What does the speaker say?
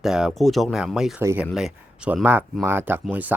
แต่คู่ชกเนี่ยไม่เคยเห็นเลย ส่วนมากมาจากมวย